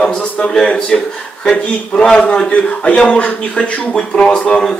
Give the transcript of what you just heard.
Там заставляют всех ходить, праздновать, а я, может, не хочу быть православным.